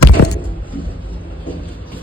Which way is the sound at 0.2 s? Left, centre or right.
Left.